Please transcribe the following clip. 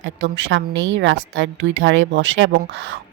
একদম সামনেই রাস্তার দুই ধারে বসে এবং।